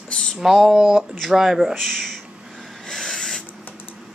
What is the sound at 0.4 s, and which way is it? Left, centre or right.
Speech, centre.